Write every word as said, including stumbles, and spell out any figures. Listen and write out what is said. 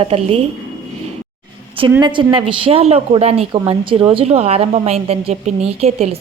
తల్లి. చిన్న చిన్న విషయాల్లో కూడా నీకు మంచి రోజులు ఆరంభమైందని చెప్పి నీకే తెలుసు.